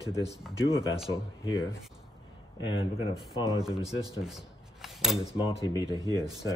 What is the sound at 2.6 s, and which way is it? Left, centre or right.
Speech, left.